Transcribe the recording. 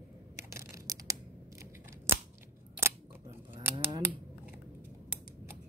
Buka pelan-pelan.